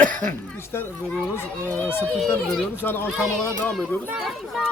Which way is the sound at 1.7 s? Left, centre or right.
Left.